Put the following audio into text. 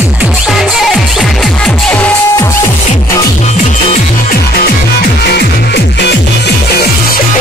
(no speech)